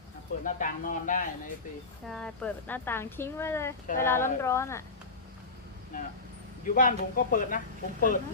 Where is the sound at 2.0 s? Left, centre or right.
Centre.